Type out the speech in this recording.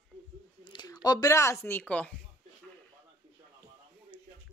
Obraznico.